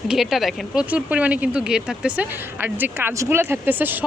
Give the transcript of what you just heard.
ঘেরটা দেখেন, প্রচুর পরিমাণে কিন্তু ঘের থাকতেছে। আর যে কাজগুলো থাকতেছে।